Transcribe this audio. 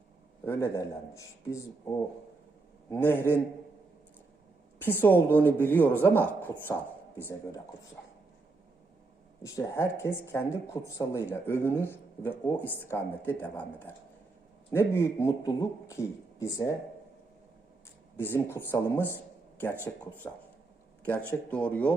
Öyle derlermiş. Biz o nehrin pis olduğunu biliyoruz ama kutsal, bize göre kutsal. İşte herkes kendi kutsalıyla övünür ve o istikamette devam eder. Ne büyük mutluluk ki bize, bizim kutsalımız gerçek kutsal. Gerçek doğru yol.